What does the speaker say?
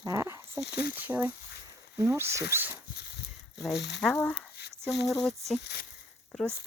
Закінчили. Ну що ж, вейгела в цьому році просто.